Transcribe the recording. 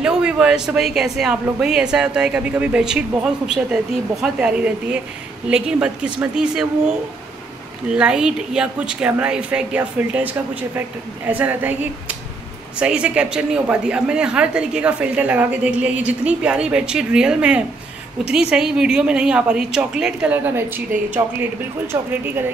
Hello viewers, तो भाई कैसे हैं आप लोग। भाई ऐसा होता है कभी कभी बेडशीट बहुत खूबसूरत रहती है, बहुत प्यारी रहती है, लेकिन बदकिस्मती से वो लाइट या कुछ कैमरा इफ़ेक्ट या फ़िल्टर्स का कुछ इफ़ेक्ट ऐसा रहता है कि सही से कैप्चर नहीं हो पाती। अब मैंने हर तरीके का फ़िल्टर लगा के देख लिया, ये जितनी प्यारी बेडशीट रियल में है उतनी सही वीडियो में नहीं आ पा रही। चॉकलेट कलर का बेडशीट है ये, चॉकलेट, बिल्कुल चॉकलेटी कलर।